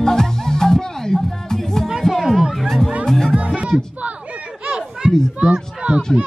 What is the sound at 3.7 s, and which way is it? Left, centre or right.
Speech, right.